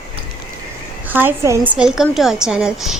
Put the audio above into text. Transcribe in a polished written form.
Hi friends, welcome to our channel.